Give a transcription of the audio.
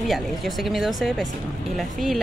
Labiales. Yo sé que mi dedo se ve pésimo. Y la fila.